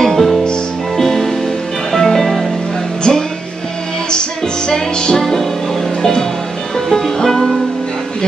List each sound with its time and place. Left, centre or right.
0.0 s music: centre
3.0 s music: left
4.6 s music: left
7.2 s music: centre